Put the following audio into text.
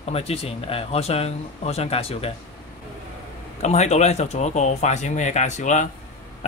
咁啊之前開箱介紹嘅。咁喺度咧就做一個快閃嘅介紹啦。